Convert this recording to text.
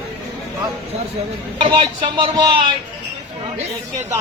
100 रुपये, 100 रुपये, 110.